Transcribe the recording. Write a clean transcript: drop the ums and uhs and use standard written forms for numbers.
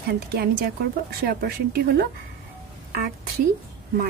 এখান থেকে আমি যা করব সেই অপারেশনটি হলো R3।